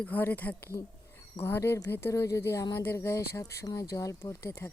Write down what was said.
ঘরে থাকি, ঘরের ভেতরেও যদি আমাদের গায়ে সব সময় জল পড়তে থাকে।